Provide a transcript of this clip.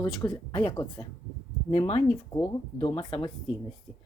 А як оце? Нема ні в кого вдома самостійності.